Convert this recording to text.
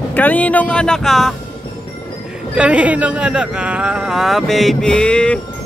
Kaninong anak ka? Kaninong anak ka, ah, baby?